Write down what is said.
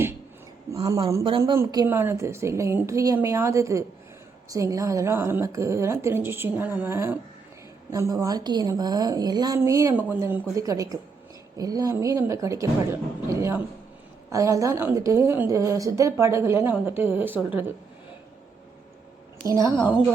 ஆமாம், ரொம்ப ரொம்ப முக்கியமானது, சரிங்களா? இன்றியமையாதது, சரிங்களா? அதெல்லாம் நமக்கு இதெல்லாம் தெரிஞ்சிச்சுன்னா நம்ம வாழ்க்கையை நம்ம எல்லாமே நமக்கு வந்து கிடைக்கும், எல்லாமே நம்ம கிடைக்கப்படலாம், சரியா? அதனால தான் நான் வந்துட்டு இந்த சித்தர் பாடல்களை நான் வந்துட்டு சொல்கிறது. ஏன்னா அவங்க.